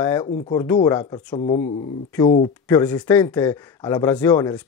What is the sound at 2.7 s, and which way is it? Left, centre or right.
Speech, centre.